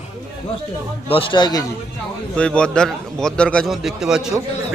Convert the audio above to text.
10 টাকা কেজি। তো এই বদ্দার কাছে দেখতে পাচ্ছ।